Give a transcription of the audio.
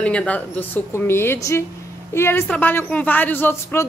Linha do suco Mid. E eles trabalham com vários outros produtos.